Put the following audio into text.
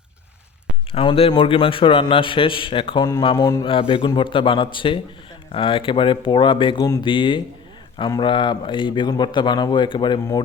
আমাদের মুরগির মাংস রান্না শেষ। এখন মামুন বেগুন ভর্তা বানাচ্ছে। একেবারে পোড়া বেগুন দিয়ে আমরা এই বেগুন ভর্তা বানাবো, একেবারে।